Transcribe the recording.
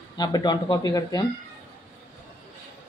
यहाँ पे don't copy करते हैं हम।